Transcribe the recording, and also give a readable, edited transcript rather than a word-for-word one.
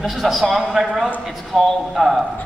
This is a song that I wrote. It's called